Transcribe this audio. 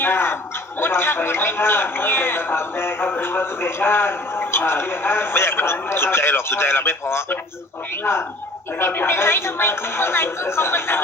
มดทักมดเล่นเกมเนี่ย ไม่อยากเป็นสุดใจหรอกสุดใจเราไม่พอ ไม่เป็นไรทำไมเขาก็ไลฟ์เขาก็นั่ง